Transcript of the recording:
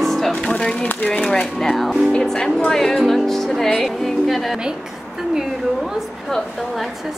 What are you doing right now? It's MYO lunch today. I'm gonna make the noodles, put the lettuce.